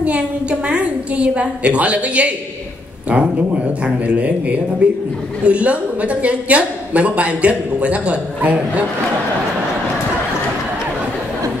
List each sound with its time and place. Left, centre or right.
0.0 s a woman's voice: right